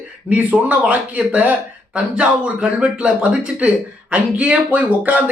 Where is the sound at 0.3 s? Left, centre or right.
Right.